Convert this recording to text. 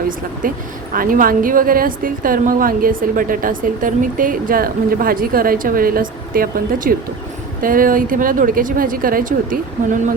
लागते. आणि वांगी वगैरे असतील तर मग वांगी असेल, बटाटा असेल तर मी ते ज्या म्हणजे भाजी करायच्या वेळेलाच ते आपण ते चिरतो. तर इथे मला दोडक्याची भाजी करायची होती म्हणून मग.